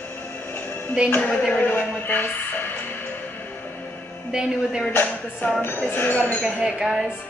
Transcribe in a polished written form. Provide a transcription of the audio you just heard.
They knew what they were doing with this. They knew what they were doing with the song. They said we're about to make a hit, guys.